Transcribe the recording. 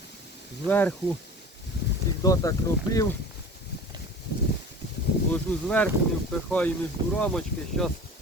Зверху завжди так робив. Ложу зверху, не впихаю між рамочки. Зараз.